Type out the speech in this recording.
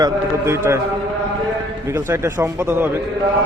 দুপুর 2টায়, বিকেল 4টায় সম্পদ অথবা।